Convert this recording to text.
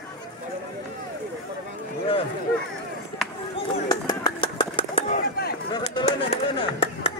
Iya.